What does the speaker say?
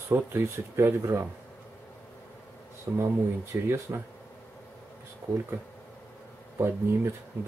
635 грамм. Самому интересно, сколько поднимет.